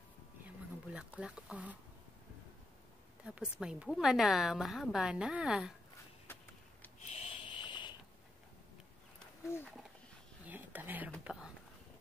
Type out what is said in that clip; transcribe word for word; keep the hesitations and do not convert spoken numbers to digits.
Yan, mga bulaklak, oh. Tapos may bunga na, mahaba na. Yan, ito meron pa, oh.